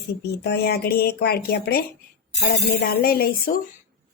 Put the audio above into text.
Recipe. તો અહીંયા આગળ એક વાડકી આપણે અડદની દાળ લઈ લઈશું.